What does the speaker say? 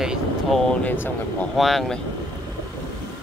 Thô lên xong rồi bỏ hoang này.